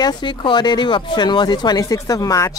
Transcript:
Highest recorded eruption was the 26th of March.